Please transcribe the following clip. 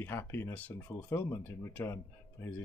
Happiness and fulfillment in return for his.